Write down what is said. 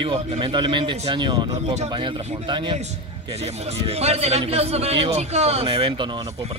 Lamentablemente este año no lo puedo acompañar a Trasmontaña. Queríamos ir el tercer año consecutivo. Por un evento no puedo.